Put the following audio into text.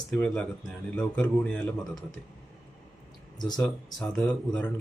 वेळ लागत नाही आणि लवकर गुण यायला मदत होते. जसं साधं उदाहरण.